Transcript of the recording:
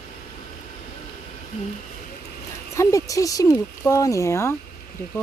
376번이에요. 그리고